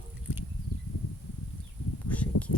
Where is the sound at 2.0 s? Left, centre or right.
Centre.